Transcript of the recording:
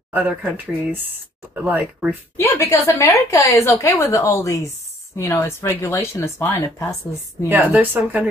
other countries like Yeah, because America is okay with all these, you know, its regulation is fine. It passes, you know. Yeah, there's some countries.